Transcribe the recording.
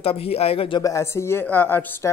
तब ही आएगा जब ऐसे ये स्टेप।